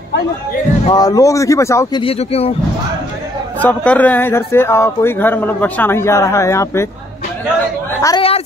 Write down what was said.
लोग देखिए बचाव के लिए जो कि सब कर रहे हैं इधर से, कोई घर मतलब बख्शा नहीं जा रहा है यहाँ पे। अरे यार।